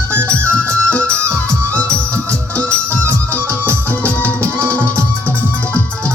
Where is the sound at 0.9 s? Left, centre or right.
Centre.